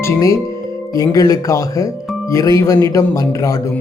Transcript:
எங்களுக்காக இறைவனிடம் மன்றாடும்.